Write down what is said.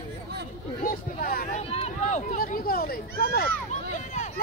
Rust bewaren. Terug je goal in. Kom op.